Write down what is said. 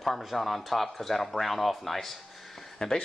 Parmesan on top because that'll brown off nice. And basically